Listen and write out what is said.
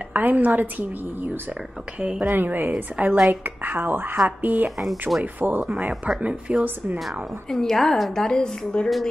I'm not a TV user, okay? But anyways, I like how happy and joyful my apartment feels now. And yeah, that is literally